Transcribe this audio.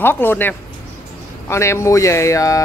Hot luôn em. Anh em mua về.